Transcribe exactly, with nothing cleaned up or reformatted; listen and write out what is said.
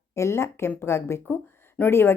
ಎಲ್ಲ ಕೆಂಪಗಾಗಬೇಕು ನೋಡಿ ಇವಾಗ.